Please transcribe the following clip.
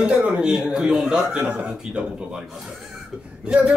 一句読んだっていうのは僕も聞いたことがありましたけど。いやで